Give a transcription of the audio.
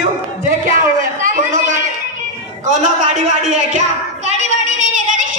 जे क्या हुए? कोनो गाड़ी वाड़ी है क्या? गाड़ी वाड़ी नहीं है, गाड़ी।